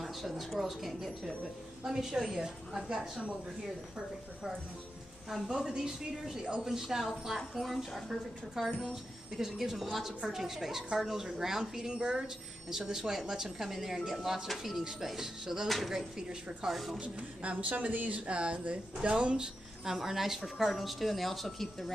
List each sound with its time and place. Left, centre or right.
0.0 s a woman's voice: centre
5.3 s speech: centre
6.4 s speech: right
6.7 s a woman's voice: centre
16.7 s a woman's voice: centre
17.0 s speech: right
19.8 s a woman's voice: centre